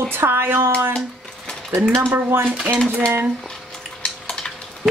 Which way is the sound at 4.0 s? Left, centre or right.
Centre.